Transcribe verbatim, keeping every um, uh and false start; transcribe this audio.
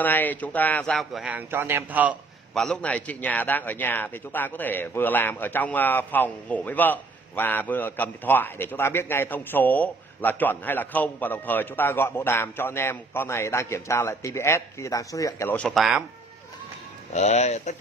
Này chúng ta giao cửa hàng cho anh em thợ, và lúc này chị nhà đang ở nhà thì chúng ta có thể vừa làm ở trong phòng ngủ với vợ và vừa cầm điện thoại để chúng ta biết ngay thông số là chuẩn hay là không, và đồng thời chúng ta gọi bộ đàm cho anh em. Con này đang kiểm tra lại tê bê ét khi đang xuất hiện cái lỗi số tám. Đấy, tất.